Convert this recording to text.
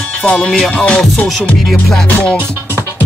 Follow me on all social media platforms.